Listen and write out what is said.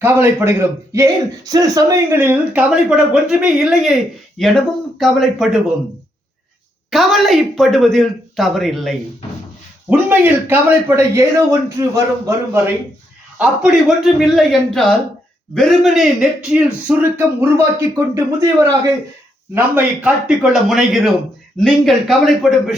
கவலைப்படுகிறோம். ஏன் சில சமயங்களில் கவலைப்பட ஒன்றுமே இல்லையே எனவும் கவலைப்படுவோம். கவலைப்படுவதில் தவறில்லை. உண்மையில் கவலைப்பட ஏதோ ஒன்று வரும் வரை. அப்படி ஒன்றும் இல்லை என்றால் வெறுமனே நெற்றியில் சுருக்கம் உருவாக்கி கொண்டு முதியவராக நம்மை காட்டிக்கொள்ள முனைகிறோம். நீங்கள் கவலைப்படும்.